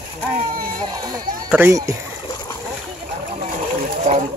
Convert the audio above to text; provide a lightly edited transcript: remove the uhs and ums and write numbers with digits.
Teri. Ikan.